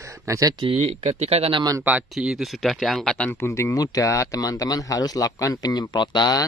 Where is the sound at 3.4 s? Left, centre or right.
Left.